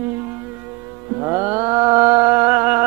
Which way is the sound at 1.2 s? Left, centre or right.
Right.